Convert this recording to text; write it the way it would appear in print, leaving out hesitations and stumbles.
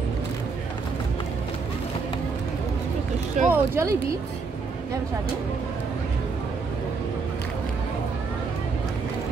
Oh, jelly beans. Never tried this.